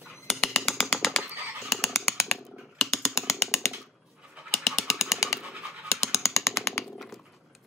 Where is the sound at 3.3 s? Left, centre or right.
Left.